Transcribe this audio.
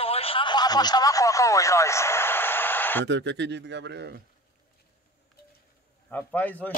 Hoje, vamos apostar uma coca hoje, nós. Pergunta o que é que diz do Gabriel? Rapaz, hoje.